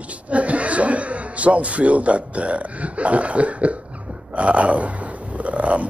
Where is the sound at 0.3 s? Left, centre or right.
Right.